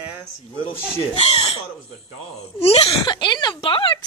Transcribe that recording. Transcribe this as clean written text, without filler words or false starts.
Ass, you little shit. I thought it was the dog. No, in the box.